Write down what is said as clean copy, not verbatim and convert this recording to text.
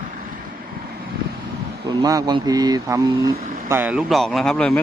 ส่วนมากบางทีทำแต่ลูกดอกนะครับ เลยไม่